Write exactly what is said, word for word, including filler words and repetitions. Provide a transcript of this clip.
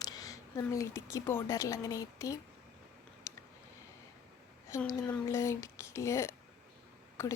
നമ്മൾ ഇടുക്കി ബോർഡറിൽ അങ്ങനെ എത്തി. അങ്ങനെ നമ്മൾ ഇടുക്കിയിൽ കൂടെ.